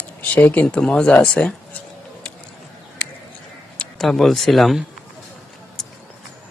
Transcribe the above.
সে কিন্তু মজা আছে। তা বলছিলাম।